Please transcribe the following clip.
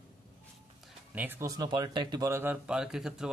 Next প্রশ্ন, পরেরটা একটি বর্গাকার পার্কের ক্ষেত্রফল।